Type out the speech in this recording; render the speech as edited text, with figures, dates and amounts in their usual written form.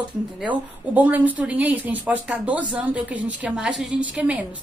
Entendeu? O bom da misturinha é isso, que a gente pode estar dosando o que a gente quer mais e o que a gente quer menos.